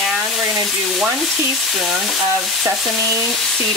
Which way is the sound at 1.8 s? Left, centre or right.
Centre.